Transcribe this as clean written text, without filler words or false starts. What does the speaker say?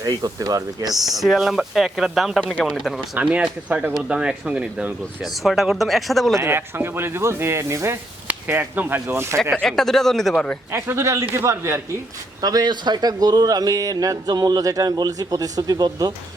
এই করতে পারবে কি। সিরিয়াল নাম্বার 1, এটার দামটা আপনি কেমন নির্ধারণ করছেন? আমি আজকে 6টা গরুর দাম একসঙ্গে নির্ধারণ করছি আর কি। 6টা গরুর দাম একসাথে বলে দিবেন? হ্যাঁ, একসঙ্গে বলে দিব, যে নেবে সে একদম ভাগ্যবান। একটা দুটা তো নিতে পারবে। একটা দুটা নিতে পারবে আর কি। তবে 6টা গরুর আমি ন্যায্য মূল্য যেটা আমি বলেছি প্রতিশ্রুতিবদ্ধ।